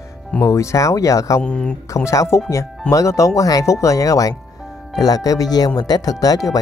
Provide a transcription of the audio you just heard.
16 giờ 06 phút nha, mới có tốn có 2 phút thôi nha các bạn. Đây là cái video mình test thực tế cho các bạn.